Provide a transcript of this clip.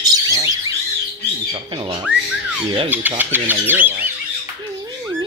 Hi. You're talking a lot. Yeah, you're talking in my ear a lot.